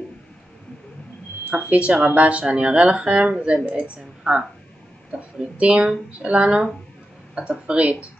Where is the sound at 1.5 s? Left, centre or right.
Right.